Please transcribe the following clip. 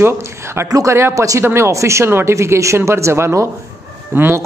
આટલું કર્યા પછી તમને ઓફિશિયલ નોટિફિકેશન પર જવાનો મોકો.